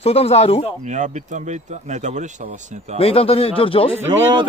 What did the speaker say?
Jsou tam vzadu? Měla by tam být ta... Ne, ta odešla vlastně ta. Není tam ten Georgios? Jo,